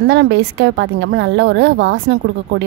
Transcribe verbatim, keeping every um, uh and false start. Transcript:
சந்தனம் பேசிக்காகவே பார்த்திங்க அப்படின்னா நல்ல ஒரு வாசனை கொடுக்கக்கூடிய.